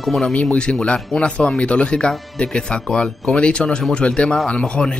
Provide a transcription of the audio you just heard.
Akuma no Mi muy singular, una Zoan mitológica de Quetzalcóatl. Como he dicho, no sé mucho del tema, a lo mejor en el